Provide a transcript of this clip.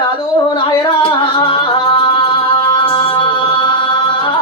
కాదు నాయనా.